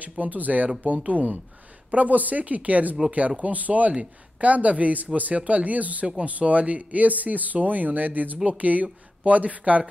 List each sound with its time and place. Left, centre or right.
0.2 s speech: right
3.1 s speech: right
8.5 s speech: right